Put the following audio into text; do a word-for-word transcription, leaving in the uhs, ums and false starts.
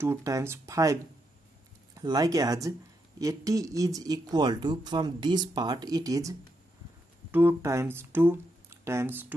two times five. Like as eighty is equal to, from this part it is two times two times two.